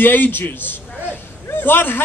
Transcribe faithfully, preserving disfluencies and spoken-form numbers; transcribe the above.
Ages. What